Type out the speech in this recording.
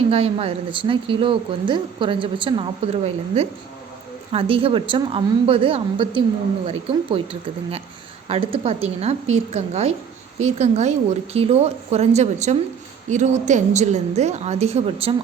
வெங்காயமாக இருந்துச்சுன்னா கிலோவுக்கு வந்து குறைஞ்சபட்சம் 40 ரூபாயிலேருந்து அதிகபட்சம் 50, 53 வரைக்கும் போயிட்டுருக்குதுங்க. அடுத்து பார்த்திங்கன்னா பீர்க்கங்காய். பீர்க்கங்காய் ஒரு கிலோ குறைஞ்சபட்சம் 25லேருந்து அதிகபட்சம்.